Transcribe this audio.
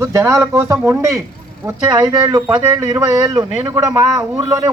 జనాల కోసం ఉండి వచ్చే 5 ఏళ్ళు, 10 ఏళ్ళు, 20 ఏళ్ళు నేను కూడా మా ఊర్లోనే.